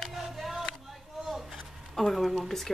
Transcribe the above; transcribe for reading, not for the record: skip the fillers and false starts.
Oh my god, my mom just scared.